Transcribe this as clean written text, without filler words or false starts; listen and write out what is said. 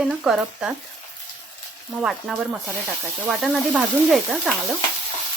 ना करपतात, मग वाटणावर मसाले टाकायचे. वाटण आधी भाजून घ्यायचं चांगलं.